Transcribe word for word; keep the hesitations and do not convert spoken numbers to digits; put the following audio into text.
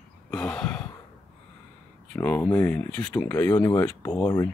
Do you know what I mean? It just don't get you anywhere, it's boring.